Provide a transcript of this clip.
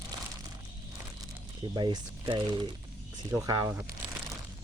ที่ใบไก่ สีขาวๆครับ